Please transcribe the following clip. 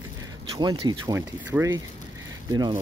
2023. Been on a